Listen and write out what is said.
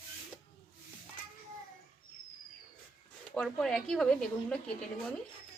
পরপর একইভাবে বেগুনগুলো কেটে নেবো আমি।